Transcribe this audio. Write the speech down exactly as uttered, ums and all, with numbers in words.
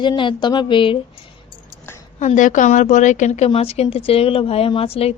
জন্য এত ভিড়। আর দেখো আমার বড় এখানকে মাছ কিনতে চলে গেলো, ভাইয়া মাছ।